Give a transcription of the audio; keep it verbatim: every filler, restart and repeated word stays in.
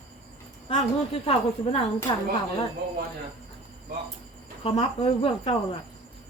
อ้าวเมื่อกี้ข้าวก็จะไปนั่งข้างข้าวแล้ว บ่วันเนี่ย บ่ เขามับเอ้ยเรื่องเก่าล่ะ.